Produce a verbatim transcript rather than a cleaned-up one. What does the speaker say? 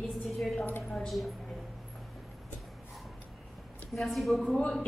Institute of Technology of Merida. Merci beaucoup.